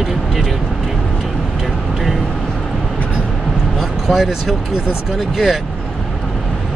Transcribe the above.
Not quite as hilky as it's gonna get.